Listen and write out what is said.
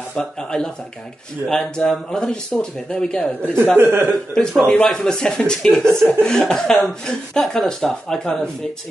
But I love that gag. Yeah. And I've only just thought of it. There we go. But it's probably right from the 70s. That kind of stuff. I kind of it's.